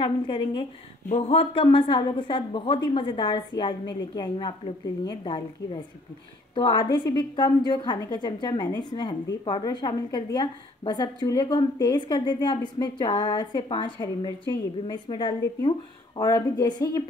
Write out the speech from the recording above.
शामिल करेंगे। बहुत कम मसालों के साथ बहुत ही मज़ेदार सी आज मैं लेके आई हूँ आप लोग के लिए दाल की रेसिपी। तो आधे से भी कम जो खाने का चमचा मैंने इसमें हल्दी पाउडर शामिल कर दिया। बस अब चूल्हे को हम तेज़ कर देते हैं। अब इसमें 4 से 5 हरी मिर्चें ये भी मैं इसमें डाल देती हूँ। और अभी जैसे ही